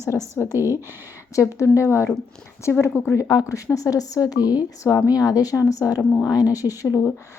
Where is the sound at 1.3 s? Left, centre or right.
Left.